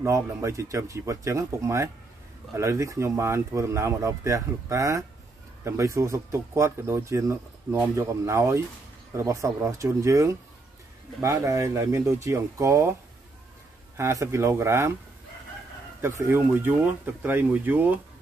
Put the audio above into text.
ដបដើម្បីចិញ្ចឹមជីវិតចឹងពុកម៉ែឥឡូវនេះខ្ញុំបានធ្វើដំណើរមកដល់ផ្ទះលោកតាដើម្បីសួរសុខទុក្ខគាត់ក៏ដូចជានាំយកអំណោយរបស់សប្បុរសជនយើងបាទដែលមានដូចជាអង្ករ50គីឡូក្រាមទឹកស៊ីអ៊ីវមួយយួរទឹកត្រីមួយយួរ។